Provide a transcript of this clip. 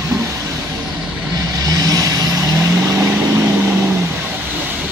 (no speech)